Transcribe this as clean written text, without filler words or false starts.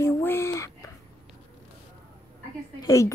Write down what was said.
Whip. Hey.